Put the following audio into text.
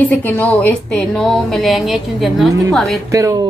Dice que no, no me le han hecho un diagnóstico, a ver. Pero.